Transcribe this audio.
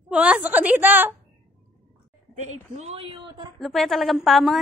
Pumasok ka dito. Day to you. Tara. Lupaya talagang pamangan.